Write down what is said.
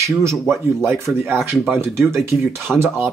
Choose what you like for the action button to do. They give you tons of options.